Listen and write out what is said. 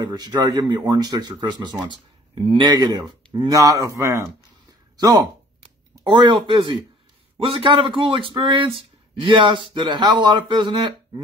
She tried giving me orange sticks for Christmas once. Negative. Not a fan. So, Oreo Fizzi. Was it kind of a cool experience? Yes. Did it have a lot of fizz in it?